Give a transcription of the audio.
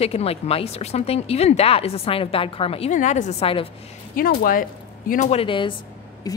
And like mice or something, even that is a sign of bad karma. Even that is a sign of, you know what it is? If